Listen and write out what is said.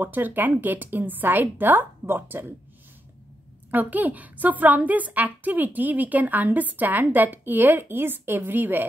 Water can get inside the bottle. Okay, so from this activity we can understand that air is everywhere.